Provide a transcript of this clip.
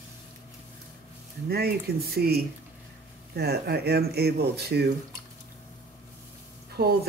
And now you can see that I am able to pull